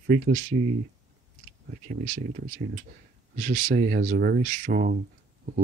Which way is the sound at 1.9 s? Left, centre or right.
Right.